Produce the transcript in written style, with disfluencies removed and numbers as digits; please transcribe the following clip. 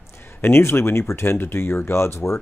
And usually when you pretend to do your God's work,